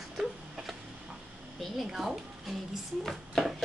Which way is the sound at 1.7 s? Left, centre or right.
Centre.